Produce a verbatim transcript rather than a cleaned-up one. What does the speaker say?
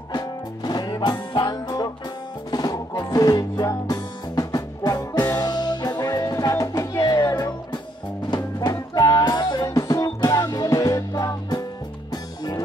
Levantando su cosecha. Cuando llegó el gatillero, montado en su camioneta.